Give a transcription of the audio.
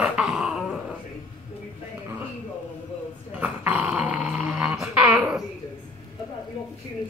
Country will be playing a key role on the world stage. Leaders about the opportunity.